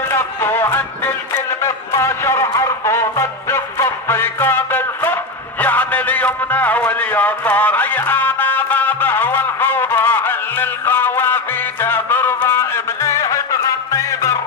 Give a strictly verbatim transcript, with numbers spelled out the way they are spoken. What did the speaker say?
لفوا عند الكلمة اتناشر حرف وضد الصف يقابل صف، يعني اليمنى واليسار. اي أنا ما بهوى الفوضى، هل القوافي ترضى مليح تغني.